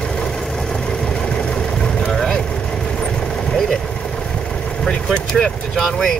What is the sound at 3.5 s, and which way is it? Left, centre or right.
Vehicle, centre.